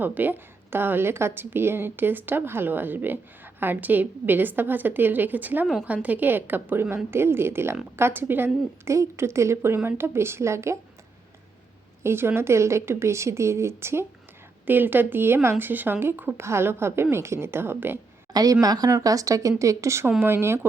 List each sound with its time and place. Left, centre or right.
0.0 s a woman's voice: right
12.0 s a woman's voice: right
18.3 s a woman's voice: right